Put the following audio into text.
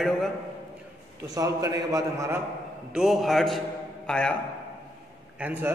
होगा। तो सॉल्व करने के बाद हमारा 2 हर्ट्ज आया आंसर।